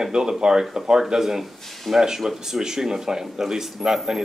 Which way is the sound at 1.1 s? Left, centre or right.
Centre.